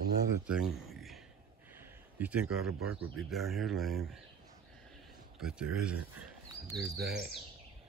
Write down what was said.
Another thing, you think all the bark would be down here laying, but there isn't. There's that.